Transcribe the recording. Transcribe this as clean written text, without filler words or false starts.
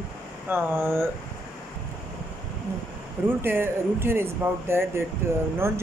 Rule 10 is about that non.